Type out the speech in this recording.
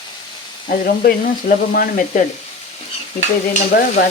அது ரொம்ப இன்னும் சுலபமான மெத்தட். இப்போ இதை நம்ம